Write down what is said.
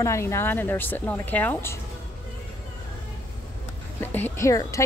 $4.99 and they're sitting on a couch. Here, take.